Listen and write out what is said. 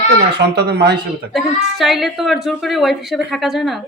না সন্তানের মা হিসেবে থাকতে? দেখেন, চাইলে তো আর জোর করে ওয়াইফ হিসেবে থাকা যায় না।